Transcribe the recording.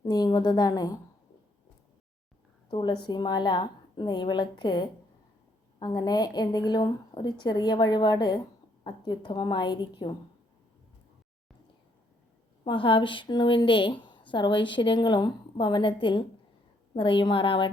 നീങ്ങുന്നതാണ്. തുളസിമാല, നെയ്വിളക്ക്, അങ്ങനെ എന്തെങ്കിലും ഒരു ചെറിയ വഴിപാട് അത്യുത്തമമായിരിക്കും. മഹാവിഷ്ണുവിന്റെ സർവൈശ്വര്യങ്ങളും ഭവനത്തിൽ നിറയുമാറാവട്ടെ.